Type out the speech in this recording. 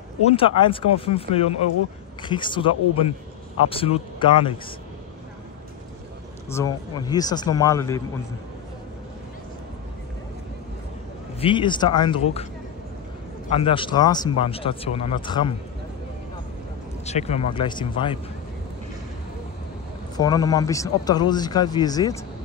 Unter 1,5 Millionen Euro kriegst du da oben absolut gar nichts. So, und hier ist das normale Leben unten. Wie ist der Eindruck an der Straßenbahnstation, an der Tram? Checken wir mal gleich den Vibe. Vorne nochmal ein bisschen Obdachlosigkeit, wie ihr seht.